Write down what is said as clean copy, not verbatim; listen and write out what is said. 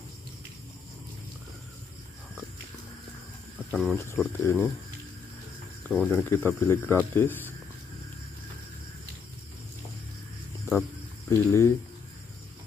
Akan muncul seperti ini. Kemudian kita pilih gratis. Kita pilih.